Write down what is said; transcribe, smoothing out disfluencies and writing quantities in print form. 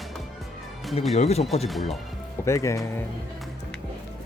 근데 이거 열기 전까지 몰라. 500엔.